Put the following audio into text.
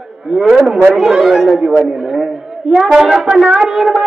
ಏನ್ ಮರಿಗೇಡಿ ಅನ್ನದಿವ ನೀನು? ಯಾಕಪ್ಪ ನಾನೇನು?